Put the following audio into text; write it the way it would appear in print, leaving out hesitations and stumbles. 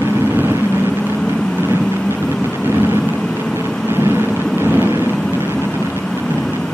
(no speech)